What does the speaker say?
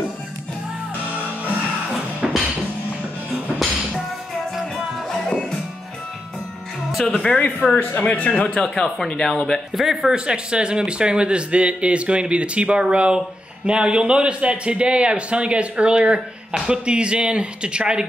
So the very first, I'm going to turn Hotel California down a little bit. The very first exercise I'm going to be starting with is going to be the T-bar row. Now you'll notice that today, I was telling you guys earlier, I put these in to try to